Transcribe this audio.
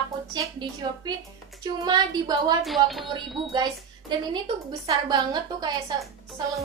Aku cek di Shopee cuma di bawah 20.000 guys. Dan ini tuh besar banget tuh, kayak.